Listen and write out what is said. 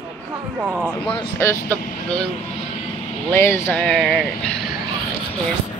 Come on, what is the blue lizard? Here.